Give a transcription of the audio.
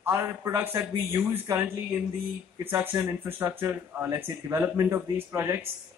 are products that we use currently in the construction infrastructure, let's say development of these projects.